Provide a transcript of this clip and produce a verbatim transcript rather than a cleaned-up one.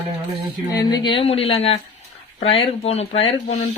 எந்திரிக்கவே முடியலங்க. ப்ரேயருக்கு போகணும், ப்ரேயருக்கு போகணுன்ட்டு.